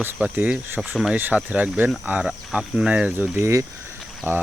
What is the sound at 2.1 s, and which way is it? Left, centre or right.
Speech, centre.